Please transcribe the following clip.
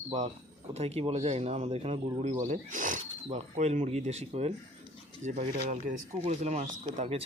বা কোথায় কি বলে যায় না, আমাদের এখানে গুড়গুড়ি বলে, বা কোয়েল মুরগি, দেশি কোয়েল। যে পাখিটা কালকে রেস্কিউ করেছিলাম, আজকে তাকে।